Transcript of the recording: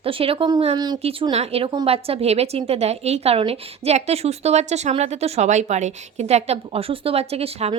তো সেরকম কিছু না, এরকম বাচ্চা ভেবে চিন্তে দেয় এই কারণে যে একটা সুস্থ বাচ্চা সামলাতে তো সবাই পারে, কিন্তু একটা অসুস্থ বাচ্চাকে সামলানো।